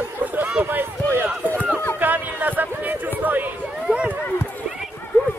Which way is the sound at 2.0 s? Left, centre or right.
Right.